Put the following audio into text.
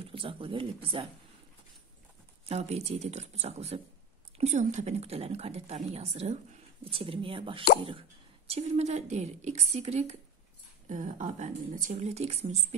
Dördbucaqlı verilib bizə. A, B, C, D dördbucaqlısı. Biz onun təpə nöqtələrini, koordinatlarını yazırıq və çevirməyə başlayırıq. Çevirmədə deyir x, y A bəndində çevrilir x minus 1.